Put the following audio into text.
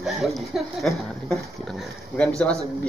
Bukan bisa masak.